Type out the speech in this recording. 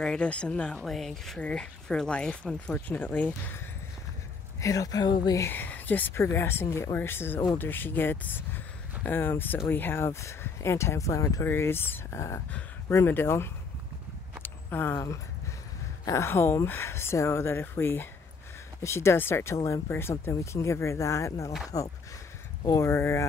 Arthritis in that leg for life, unfortunately. It'll probably just progress and get worse as older she gets. So we have anti-inflammatories, Rimadyl, at home, so that if she does start to limp or something, we can give her that and that'll help. Or